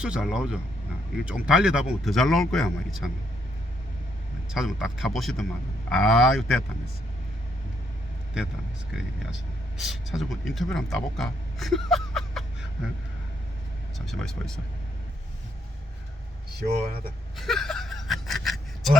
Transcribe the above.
잘 나오죠. 이게 좀 달리다 보면 더 잘 나올 거야 아마 이 차는. 차좀 딱 타보시더만 아 이거 됐다면서 됐다면서 그래 얘기하시네. 차주분 인터뷰를 한번 따볼까? 잠시만 있어봐 있어. 시원하다.